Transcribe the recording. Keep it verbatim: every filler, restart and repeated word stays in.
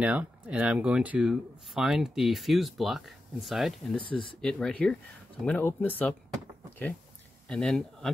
Now, and I'm going to find the fuse block inside, and this is it right here. So I'm gonna open this up, okay, and then I'm